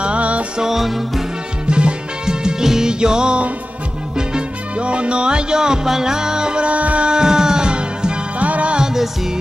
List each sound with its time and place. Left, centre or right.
0.0 s music: right
0.6 s music: centre
1.7 s music: right
7.1 s music: centre
8.4 s music: right